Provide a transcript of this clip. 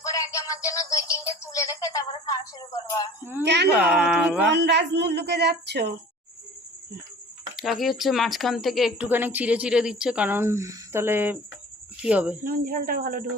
আগে আমার জন্য দুই তিনটে তুলে রেখে তারপরে খাওয়া শুরু করবা। কেন, তুমি কোন রাজমুল্লুকে যাচ্ছ? কাকি হচ্ছে মাঝখান থেকে একটুখানি চিড়ে চিড়ে দিচ্ছে, কারণ তাহলে কি হবে? নুন ঝালটা ভালো।